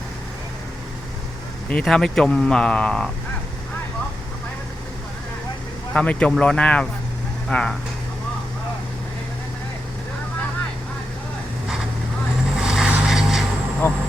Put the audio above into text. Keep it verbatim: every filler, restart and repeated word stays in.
นี่ถ้าไม่จมอ่า ถ้าไม่จมล้อหน้า อ่า โอ้